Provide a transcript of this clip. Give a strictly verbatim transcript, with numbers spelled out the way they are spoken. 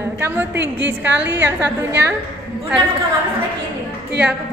Kamu tinggi sekali yang satunya. Bunda pegang aku sampai gini. Iya, aku.